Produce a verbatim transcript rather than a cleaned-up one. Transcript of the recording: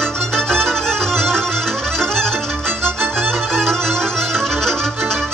(no speech)